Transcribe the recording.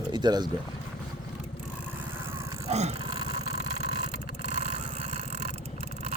I teraz go.